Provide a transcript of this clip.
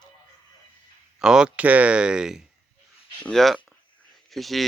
오케이. 이제 휴식.